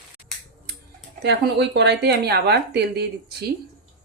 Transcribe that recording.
তো এখন ওই কড়াইতে আমি আবার তেল দিয়ে দিচ্ছি।